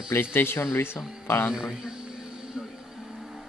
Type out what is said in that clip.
PlayStation lo hizo para Android.